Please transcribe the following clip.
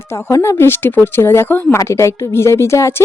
তখন না বৃষ্টি পড়ছিল, দেখো মাটিটা একটু ভিজা ভিজা আছে।